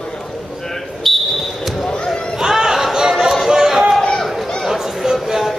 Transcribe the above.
Up, all the way up. Watch the foot back.